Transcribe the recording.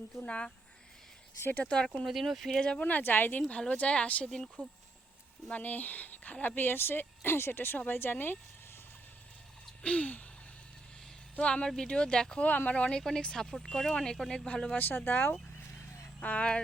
কিন্তু না, সেটা তো আর কোনোদিনও ফিরে যাব না। যায় দিন ভালো যায়, আসে দিন খুব মানে খারাপই আসে, সেটা সবাই জানে। তো আমার ভিডিও দেখো, আমার অনেক অনেক সাপোর্ট করো, অনেক অনেক ভালোবাসা দাও। আর।